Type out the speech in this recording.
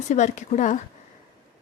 వారికి కూడా.